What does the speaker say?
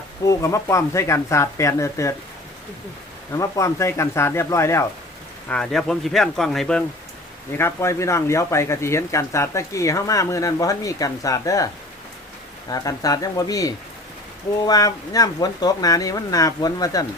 ปูก็มาป้อมใส่กันศาสตร์แปดเออเติด เอามาป้อมใส่กันศาสตร์เรียบร้อยแล้ว เดี๋ยวผมสิแพนกล้องให้เบิ่ง นี่ครับปล่อยพี่น้องเลี้ยวไปก็สิเห็นกันศาสตร์ตะกี้เฮามามื้อนั้นบ่ทันมีกันศาสตร์เด้อ กันศาสตร์ยังบ่มี ปูว่าย่ำฝนตกหนานี่มันหนาฝนว่าซั่น